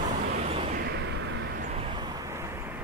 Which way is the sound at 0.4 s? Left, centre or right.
Centre.